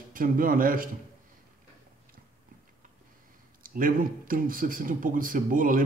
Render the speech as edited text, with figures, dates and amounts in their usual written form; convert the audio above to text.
Sendo bem honesto, lembra, você sente um pouco de cebola, lembra.